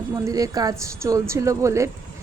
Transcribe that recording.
মন্দিরের কাজ চলছিল বলে।